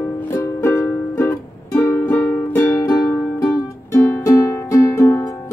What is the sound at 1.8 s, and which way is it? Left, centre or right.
Music, left.